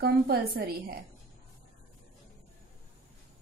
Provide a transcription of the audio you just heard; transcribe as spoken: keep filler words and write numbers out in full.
Compulsory है।